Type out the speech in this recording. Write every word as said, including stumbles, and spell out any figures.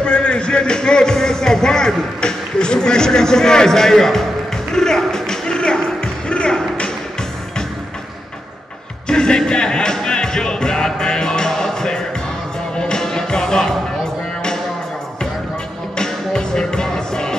A energia de todos por essa vibe. Isso vai chegar com nós aí, ó. Dizem que é remédio pra neurose, mas a vontade acaba. Você passa.